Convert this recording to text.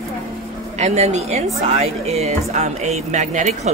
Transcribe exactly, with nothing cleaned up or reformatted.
And then the inside is um, a magnetic closure.